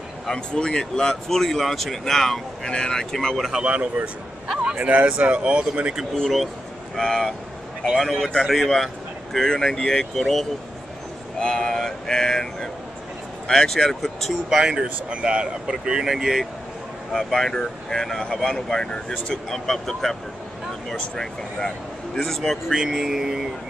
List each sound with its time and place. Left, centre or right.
0.3 s speech: centre
3.3 s speech: centre
3.6 s speech: right
7.0 s a man's voice: centre
11.3 s speech: centre
14.5 s speech: centre
17.1 s speech: centre
21.2 s speech: centre
22.7 s speech: centre